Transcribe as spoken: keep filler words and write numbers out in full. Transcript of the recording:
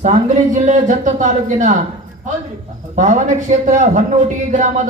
ಸಾಂಗ್ಲಿ ಜಿಲ್ಲೆ ಜತ್ತ ತಾಲೂಕಿನ ಹೌದ್ರಿಪ್ಪ. ಪಾವನ ಕ್ಷೇತ್ರ ಹೊನ್ನೂಟಿ ಗ್ರಾಮದ.